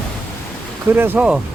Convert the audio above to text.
그래서.